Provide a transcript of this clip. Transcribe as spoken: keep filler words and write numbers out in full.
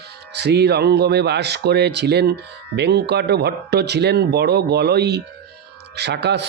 শ্রীরঙ্গমে বাস করেছিলেন। বেঙ্কট ভট্ট ছিলেন বড় গলই। শাখা।